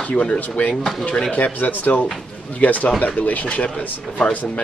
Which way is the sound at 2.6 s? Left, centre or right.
Left.